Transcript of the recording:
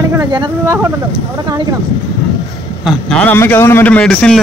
കാണിക്കണം, ജനറൽ വിഭാഗം ഉണ്ടല്ലോ, അവിടെ കാണിക്കണം. ആ, ഞാൻ അമ്മയ്ക്ക് അതുകൊണ്ട് മറ്റേ മെഡിസിനിൽ.